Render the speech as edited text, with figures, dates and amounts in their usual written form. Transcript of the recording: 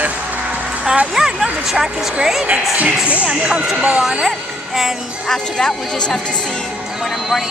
Yeah, no, the track is great. It suits me. I'm comfortable on it. And after that, we'll just have to see when I'm running.